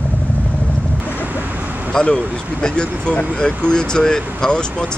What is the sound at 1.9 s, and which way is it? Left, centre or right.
Speech, centre.